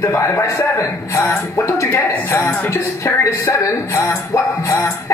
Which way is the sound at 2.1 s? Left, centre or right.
Left.